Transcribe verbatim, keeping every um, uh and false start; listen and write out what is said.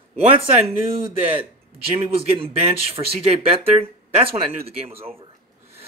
Once I knew that Jimmy was getting benched for C J Beathard, that's when I knew the game was over.